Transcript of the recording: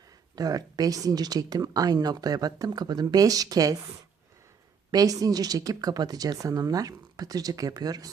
4, 5 zincir çektim. Aynı noktaya battım, kapadım. 5 kez 5 zincir çekip kapatacağız hanımlar. Pıtırcık yapıyoruz.